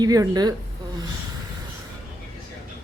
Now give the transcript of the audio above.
TV ഉണ്ട്.